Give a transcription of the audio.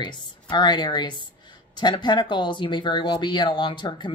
All right, Aries. Ten of Pentacles, you may very well be in a long-term commitment.